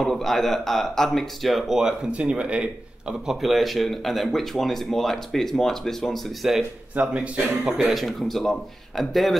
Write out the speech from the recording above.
Of either admixture or continuity of a population, and then which one is it more likely to be? It's more likely to be this one, so they say it's an admixture and the population comes along. And they've